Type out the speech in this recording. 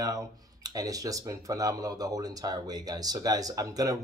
Now, and it's just been phenomenal the whole entire way, guys. So guys, I'm gonna